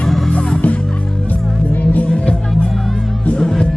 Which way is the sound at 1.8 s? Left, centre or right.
Left.